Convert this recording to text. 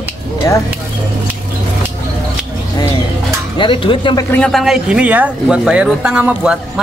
Ya. Nih, nyari duit sampai keringetan kayak gini ya, buat bayar utang sama buat.